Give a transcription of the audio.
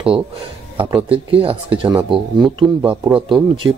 তথ্য আপনাদেরকে আজকে জানাবো। নতুন বা পুরাতন যে